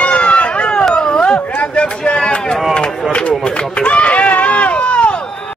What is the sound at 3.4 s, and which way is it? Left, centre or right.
Run, left.